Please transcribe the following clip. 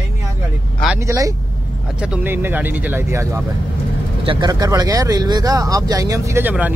आज नहीं चलाई? अच्छा, तुमने इनने गाड़ी नहीं चलाई थी आज वहाँ पे, तो चक्कर वक्कर पड़ गया है रेलवे का। आप जाएंगे हम सीधे जमरानी।